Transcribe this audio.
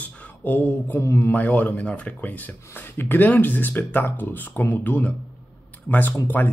ou com maior ou menor frequência. E grandes espetáculos como Duna, mas com qualidade.